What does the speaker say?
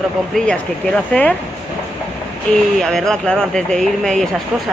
Comprillas que quiero hacer y a verla, claro, antes de irme y esas cosas.